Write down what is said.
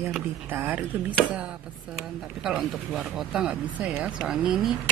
Blitar itu bisa pesen, tapi kalau untuk luar kota nggak bisa ya, soalnya ini.